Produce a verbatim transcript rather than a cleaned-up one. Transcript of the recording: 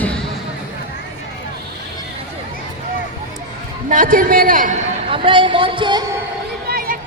নাচের মেয়েরা, আমরা এই মঞ্চে।